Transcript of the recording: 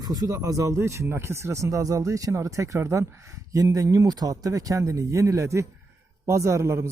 Nüfusu da azaldığı için, nakil sırasında azaldığı için arı tekrardan yeniden yumurta attı ve kendini yeniledi. Bazı arılarımız